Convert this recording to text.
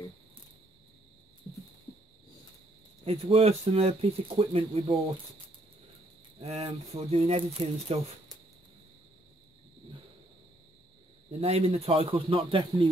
It's worse than a piece of equipment we bought for doing editing and stuff. The name in the title's not definitely.